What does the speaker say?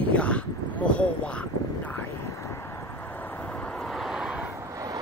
Ya mohoa nai.